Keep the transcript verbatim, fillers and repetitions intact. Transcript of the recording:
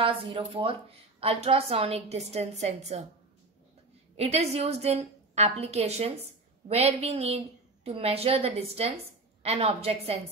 zero four ultrasonic distance sensor. It is used in applications where we need to measure the distance and object sensor.